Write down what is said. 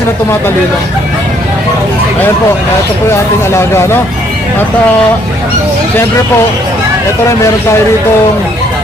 Na tumatalino. Ayan po, ito po yung ating alaga, no? At siyempre po, ito rin, meron tayo rito.